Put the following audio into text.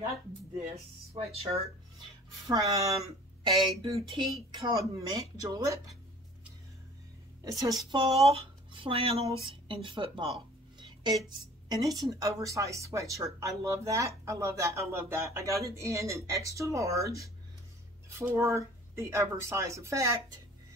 Got this sweatshirt from a boutique called Mint Julip. It says fall, flannels, and football. It's an oversized sweatshirt. I love that. I love that. I love that. I got it in an extra large for the oversized effect.